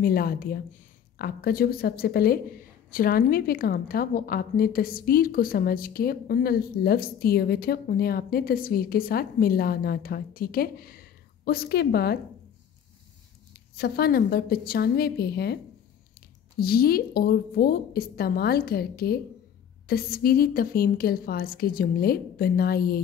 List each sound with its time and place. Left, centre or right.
0.0 s speech: left
13.7 s a woman's voice: left